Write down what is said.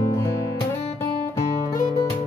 (no speech)